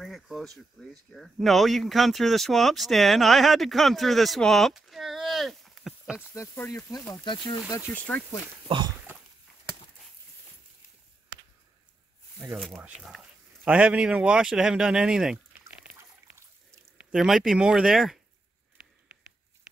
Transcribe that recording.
Bring it closer, please, Gary. No, you can come through the swamp, Stan. I had to come through the swamp. That's part of your flintlock. That's your strike plate. Oh. I gotta wash it off. I haven't even washed it. I haven't done anything. There might be more there.